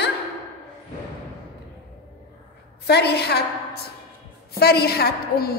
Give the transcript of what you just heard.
فرحت أمي.